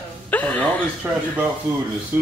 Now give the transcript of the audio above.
Talking all this trash about food, and as soon